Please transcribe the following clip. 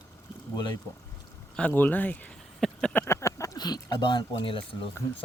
Gulay po. Ah, gulay. Abangan po nila sa